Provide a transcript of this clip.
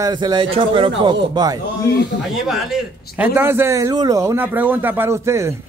Se la echó, pero poco. Bye. Allí va a salir. Entonces, Lulo, una pregunta para usted.